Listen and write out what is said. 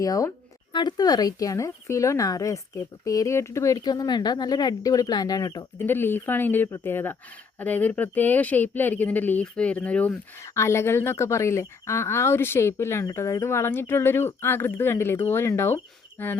ആവും. അടുത്ത വെറൈറ്റിയാണ് ഫിലോ നാരോ എസ്കേപ്പ്. പേര് കേട്ടിട്ട് പേടിക്കൊന്നും വേണ്ട, നല്ലൊരു അടിപൊളി പ്ലാന്റാണ് കേട്ടോ. ഇതിന്റെ ലീഫാണ് ഇതിന്റെ ഒരു പ്രത്യേകത. അതായത് ഒരു പ്രത്യേക ഷേപ്പിലായിരിക്കും ഇതിന്റെ ലീഫ് വരുന്നൊരു അലകൾ എന്നൊക്കെ പറയില്ലേ, ആ ഒരു ഷേപ്പിലാണ് കേട്ടോ. അതായത് വളഞ്ഞിട്ടുള്ളൊരു ആകൃതി കണ്ടില്ലേ, ഇതുപോലെ ഉണ്ടാവും.